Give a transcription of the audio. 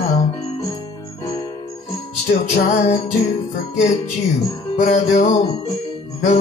Still trying to forget you, but I don't know.